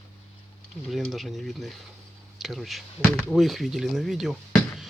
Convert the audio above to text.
Блин, даже не видно их. Короче, вы их видели на видео.